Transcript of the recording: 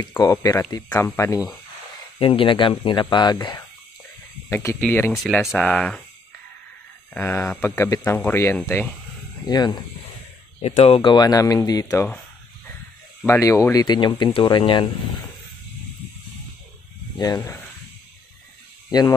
Cooperative Company. Yan ginagamit nila pag nagki-clearing sila sa pagkabit ng kuryente. Yun. Ito gawa namin dito. Bali uulitin yung pintura niyan. Yan. Yan.